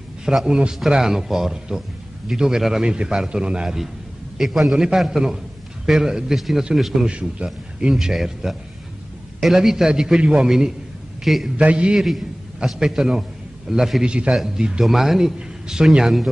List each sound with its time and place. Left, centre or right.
0.2 s a man's voice: centre
7.1 s a man's voice: right
7.9 s a man's voice: centre
11.2 s a man's voice: centre
11.5 s a man's voice: right; by 14.0 s centre
14.0 s a man's voice: right
14.3 s a man's voice: centre